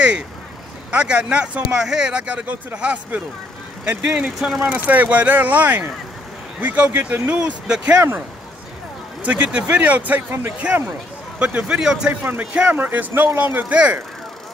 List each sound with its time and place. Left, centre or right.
0.9 s speech: centre
4.4 s speech: centre
4.6 s speech: right
7.3 s speech: centre
9.2 s speech: centre
12.1 s speech: right